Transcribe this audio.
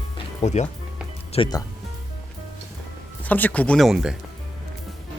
어디야? 저 있다. 39분에 온대.